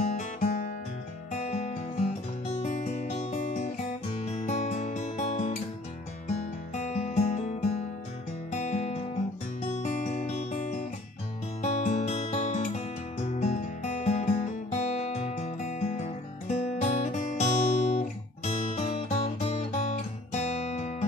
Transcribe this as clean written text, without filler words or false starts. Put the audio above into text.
(no speech)